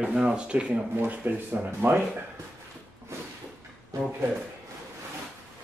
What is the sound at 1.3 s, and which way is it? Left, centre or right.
Speech, right.